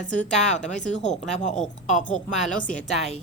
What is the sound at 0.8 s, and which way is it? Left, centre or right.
Speech, left.